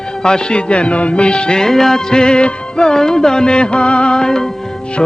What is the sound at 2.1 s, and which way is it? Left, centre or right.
Music, left.